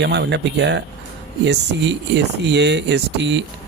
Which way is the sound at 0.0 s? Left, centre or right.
Right.